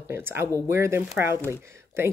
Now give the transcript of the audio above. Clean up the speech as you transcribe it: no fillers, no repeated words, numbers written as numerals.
I will wear them proudly. Thank